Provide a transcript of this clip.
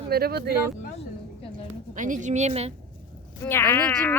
Merhaba deyin. Anneciğim yeme. Anneciğim.